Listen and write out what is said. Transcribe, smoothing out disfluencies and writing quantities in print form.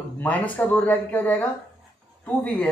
Minus का दो जाके क्या हो जाएगा 2VF।